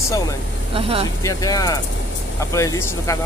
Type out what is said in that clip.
Né? Uhum. Tem até a playlist no canal.